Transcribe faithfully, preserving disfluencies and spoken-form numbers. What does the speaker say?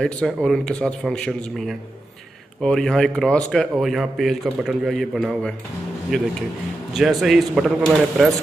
हैं और उनके साथ फंक्शंस भी हैं। और यहाँ एक क्रॉस का और यहाँ पेज का बटन जो है ये बना हुआ है। ये देखें, जैसे ही इस बटन को मैंने प्रेस।